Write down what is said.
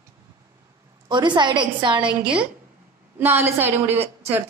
ഒരു side X ആണെങ്കിൽ നാല് സൈഡും കൂടി ചേർത്ത്.